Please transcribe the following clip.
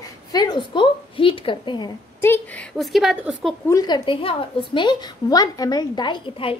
फिर उसको हीट करते हैं, ठीक। उसके बाद उसको कूल करते हैं और उसमें 1 ml di ethyl